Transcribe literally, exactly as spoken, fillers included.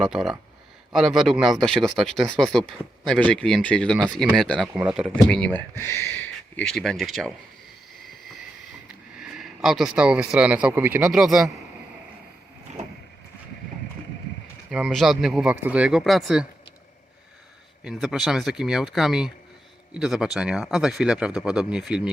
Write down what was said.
Akumulatora. Ale według nas da się dostać w ten sposób. Najwyżej klient przyjedzie do nas i my ten akumulator wymienimy, jeśli będzie chciał. Auto zostało wystrojone całkowicie na drodze. Nie mamy żadnych uwag co do jego pracy. Więc zapraszamy z takimi autkami i do zobaczenia. A za chwilę prawdopodobnie filmik.